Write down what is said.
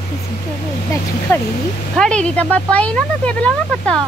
बैठी खड़ी दी। खड़ी दी तो पई ना तो ते बेला ना पता।